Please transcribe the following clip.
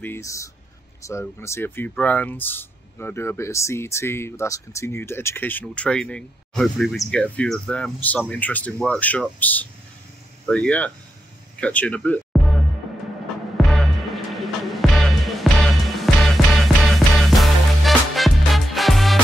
So we're going to see a few brands. We're going to do a bit of CET, that's continued educational training. Hopefully we can get a few of them, some interesting workshops. But yeah, catch you in a bit.